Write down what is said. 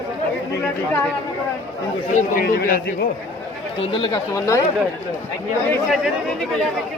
Customer নাই।